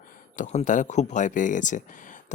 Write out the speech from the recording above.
তখন তারা খুব ভয় পেয়ে গেছে।